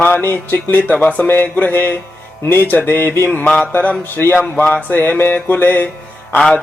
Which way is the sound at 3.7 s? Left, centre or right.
Left.